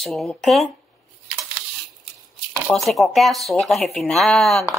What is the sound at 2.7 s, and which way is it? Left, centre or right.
Speech, centre.